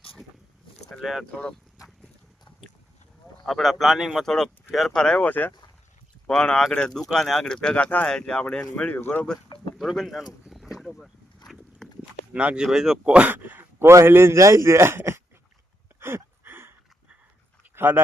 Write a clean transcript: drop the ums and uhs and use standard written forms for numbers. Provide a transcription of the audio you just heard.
એટલે થોડોક આપણા પ્લાનિંગમાં થોડોક ફેરફાર આવ્યો છે, પણ આગળ દુકાને આગળ ભેગા થાય એટલે આપણે એને મેળવ્યું. બરોબર, બરોબર ને નાનું? બરોબર. નાગજીભાઈ તો કોહલીને જાય છે ખાડા.